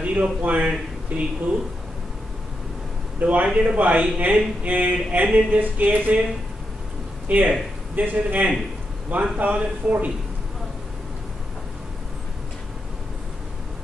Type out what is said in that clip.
0.32 divided by n, and n in this case is here, this is n, 1040.